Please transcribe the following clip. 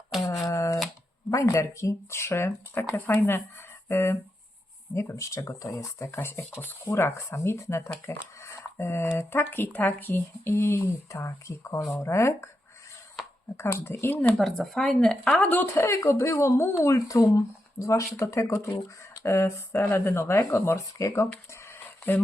Binderki, trzy, takie fajne, nie wiem, z czego to jest, jakaś ekoskóra, aksamitne takie, taki, taki i taki kolorek. Każdy inny, bardzo fajny, a do tego było multum, zwłaszcza do tego tu seledynowego, morskiego.